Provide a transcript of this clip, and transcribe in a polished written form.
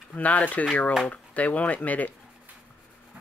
Not a 2-year-old. They won't admit it.